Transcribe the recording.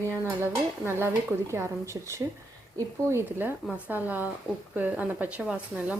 தேவையான அளவு நல்லாவே கொதிக்க ஆரம்பிச்சிருச்சு. இப்போது இதில் மசாலா, உப்பு, அந்த பச்சை வாசனை எல்லாம்.